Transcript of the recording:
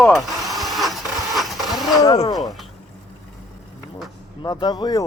Хорош. Ну, надавило.